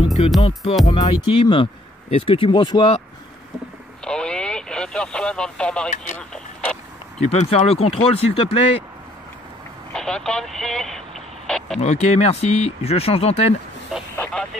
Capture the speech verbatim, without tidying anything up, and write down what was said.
Donc Nantes Port Maritime, est-ce que tu me reçois? Oui, je te reçois, Nantes Port Maritime. Tu peux me faire le contrôle, s'il te plaît? cinquante-six. Ok, merci. Je change d'antenne. Ah, c'est